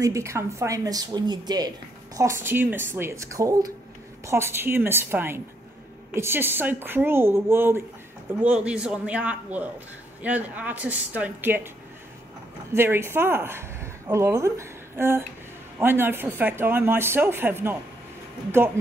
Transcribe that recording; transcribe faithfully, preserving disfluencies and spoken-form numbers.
Become famous when you're dead. Posthumously, it's called. Posthumous fame. It's just so cruel, the world, the world is on the art world. You know, the artists don't get very far, a lot of them. Uh, I know for a fact I myself have not gotten